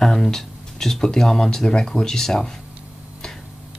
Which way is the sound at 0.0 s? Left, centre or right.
Centre.